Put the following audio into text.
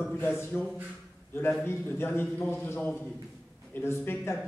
Population de la ville le dernier dimanche de janvier et le spectacle.